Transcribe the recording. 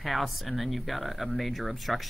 Pass, and then you've got a major obstruction.